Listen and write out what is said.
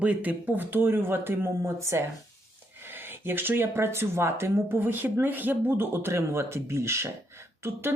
Повторюватимемо це. Якщо я працюватиму по вихідних, я буду отримувати більше. Тут.